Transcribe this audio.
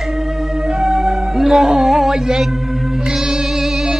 我亦。